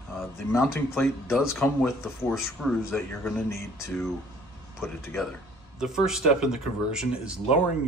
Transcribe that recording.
The mounting plate does come with the 4 screws that you're going to need to put it together. The first step in the conversion is lowering